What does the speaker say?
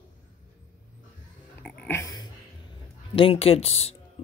Think it's.